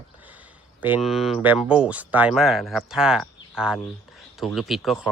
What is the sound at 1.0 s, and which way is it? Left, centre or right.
Speech, centre.